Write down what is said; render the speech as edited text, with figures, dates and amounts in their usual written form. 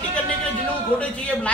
करने के लिए जिन लोगों को घोड़े चाहिए।